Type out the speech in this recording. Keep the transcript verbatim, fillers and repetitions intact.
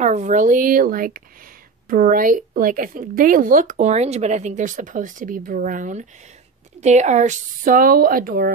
Are really like bright, like I think they look orange, but I think they're supposed to be brown. They are so adorable.